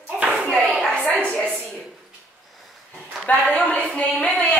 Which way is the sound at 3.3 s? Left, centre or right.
Left.